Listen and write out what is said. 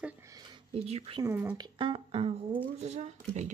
Et du coup, il m'en manque un rose.